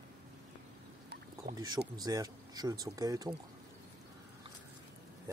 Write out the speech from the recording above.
Kommen die Schuppen sehr schön zur Geltung.